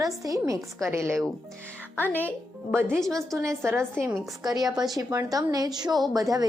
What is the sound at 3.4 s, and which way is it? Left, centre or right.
Speech, right.